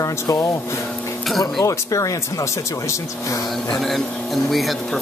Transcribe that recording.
Goal. A little experience in those situations. Yeah, and we had the perfect.